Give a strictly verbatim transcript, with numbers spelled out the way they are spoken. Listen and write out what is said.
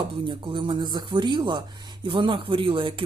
Яблуня, коли в мене захворіла, і вона хворіла, як і